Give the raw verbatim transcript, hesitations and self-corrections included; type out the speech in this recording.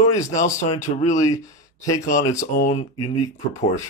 Story is now starting to really take on its own unique proportion.